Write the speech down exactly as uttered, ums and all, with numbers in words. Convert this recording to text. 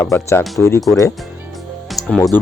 বা চাক তৈরি করে মধুর।